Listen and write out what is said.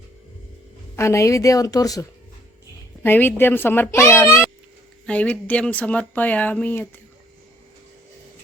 ಆ ನೈವೇದ್ಯ ಒಂದು ತೋರಿಸು. ನೈವೇದ್ಯಂ ಸಮರ್ಪಯಾಮಿ, ನೈವೇದ್ಯಂ ಸಮರ್ಪಯಾಮಿ ಅಂತ.